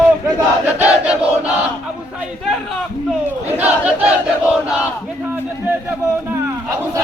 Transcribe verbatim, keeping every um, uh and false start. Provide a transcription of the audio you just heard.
বৃথা যেতে দেব না। আবু সাইদের রক্ত বৃথা যেতে দেব না। বৃথা যেতে দেব না। আবু।